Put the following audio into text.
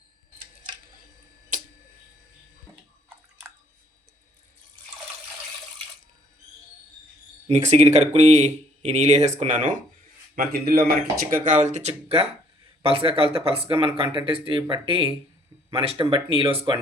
Mixie గిన్నె కడుక్కుని ఈ నీళ్ళు వేసేసుకున్నాను. మనకి ఇందులో మనకి చిక్కగా కావాలితే చిక్కగా, పలసగా కావాలితే పలసగా, మన కంటెంట్ బట్టి మన ఇష్టం బట్టి నీళ్ళు వేసుకోండి.